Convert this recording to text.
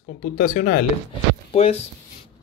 Computacionales, pues.